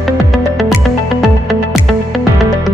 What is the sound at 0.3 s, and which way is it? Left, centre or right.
Music, centre.